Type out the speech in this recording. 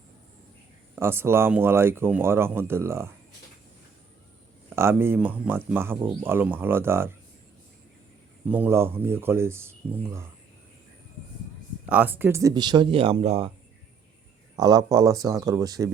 আসসালামু আলাইকুম আ রহমতুল্লাহ। আমি মোহাম্মদ মাহবুব আলম হাওলাদার, মোংলা হোমিও কলেজ, মোংলা। আজকের যে বিষয় নিয়ে আমরা আলাপ আলোচনা করব সে